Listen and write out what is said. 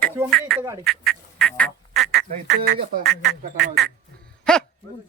शिवम घे इथं गाडी. इथं घेता.